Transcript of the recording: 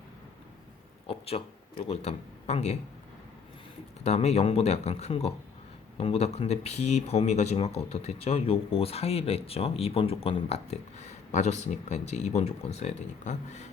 없죠. 요거 일단 빵개. 그 다음에 0보다 약간 큰 거. 0보다 큰데 B 범위가 지금 아까 어떻댔죠? 요거 사이를 했죠. 2번 조건은 맞았으니까 이제 2번 조건 써야 되니까.